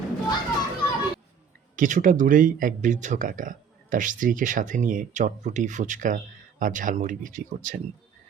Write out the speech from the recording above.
কিছুটা দূরেই এক বৃদ্ধ কাকা তার স্ত্রীকে সাথে নিয়ে চটপটি, ফুচকা আর ঝালমুড়ি বিক্রি করছেন।